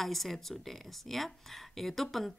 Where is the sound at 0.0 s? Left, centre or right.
Centre.